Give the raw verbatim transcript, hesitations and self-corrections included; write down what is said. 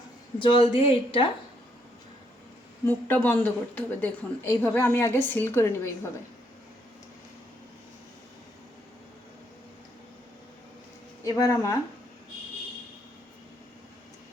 জল দিয়ে এইটা মুখটা বন্ধ করতে হবে। দেখুন এইভাবে আমি আগে সিল করে নেব এইভাবে। এবার আমার।